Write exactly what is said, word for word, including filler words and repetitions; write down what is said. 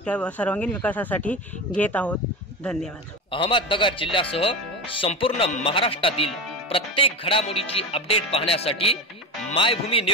सर्वांगीण विकासासाठी घेत आहोत. धन्यवाद. अहमदनगर जिल्ह्यासह संपूर्ण महाराष्ट्रातील प्रत्येक घडामोडीची अपडेट पाहण्यासाठी मायभूमी.